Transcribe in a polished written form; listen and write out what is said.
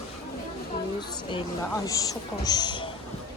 150. Ay çok hoş.